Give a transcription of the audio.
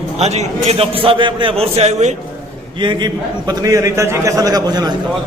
हाँ जी, ये डॉक्टर साहब हैं अपने अबोहर से आए हुए, ये है कि पत्नी अनीता जी, कैसा लगा भोजन आज का?